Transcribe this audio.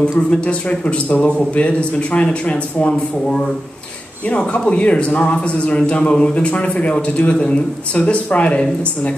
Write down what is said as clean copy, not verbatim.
Improvement District, which is the local bid, has been trying to transform for, a couple years, and our offices are in Dumbo, and we've been trying to figure out what to do with it. And so this Friday, it's the next